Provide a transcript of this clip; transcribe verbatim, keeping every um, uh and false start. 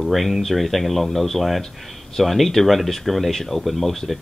Rings or anything along those lines. So I need to run the discrimination open most of the